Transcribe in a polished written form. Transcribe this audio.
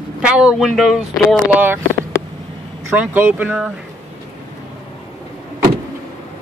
Power windows, door locks, trunk opener.